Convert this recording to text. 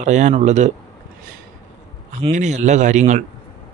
പറയാനുള്ളത്. അങ്ങനെയല്ല കാര്യങ്ങൾ.